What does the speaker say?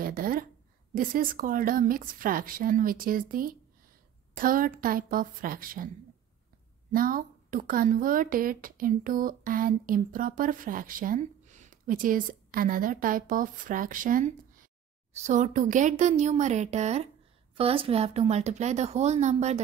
Together. This is called a mixed fraction, which is the third type of fraction. Now to convert it into an improper fraction, which is another type of fraction. So to get the numerator, first we have to multiply the whole number.